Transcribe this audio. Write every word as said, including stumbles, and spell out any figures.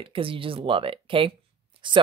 'Cause you just love it, okay? So.